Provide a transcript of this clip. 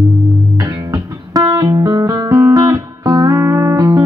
(no speech)